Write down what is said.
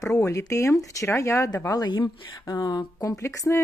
Пролитые. Вчера я давала им комплексное.